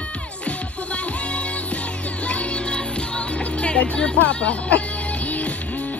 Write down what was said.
That's your papa.